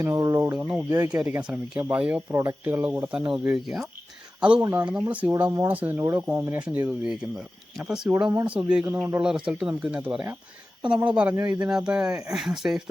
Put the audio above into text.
ുകളോട് ഒന്നും ഉപയോഗിക്കാതിരിക്കാൻ ശ്രമിക്കുക. ബയോ പ്രോഡക്റ്റുകളുടെ കൂടെ തന്നെ ഉപയോഗിക്കുക. അതുകൊണ്ടാണ് നമ്മൾ സ്യൂഡോമോണസ് ഇതിന്റെ കൂടെ കോമ്പിനേഷൻ ചെയ്ത് ഉപയോഗിക്കുന്നത്. അപ്പോൾ സ്യൂഡോമോണസ് ഉപയോഗിക്കുന്നത് കൊണ്ടുള്ള റിസൾട്ട് നമുക്കിതിനകത്ത് പറയാം. അപ്പോൾ നമ്മൾ പറഞ്ഞു ഇതിനകത്ത് സേഫ്.